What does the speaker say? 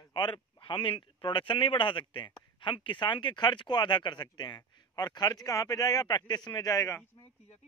और हम प्रोडक्शन नहीं बढ़ा सकते हैं, हम किसान के खर्च को आधा कर सकते हैं। और खर्च कहाँ पे जाएगा? प्रैक्टिस में जाएगा।